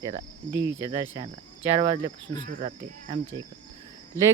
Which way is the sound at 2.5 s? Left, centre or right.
Right.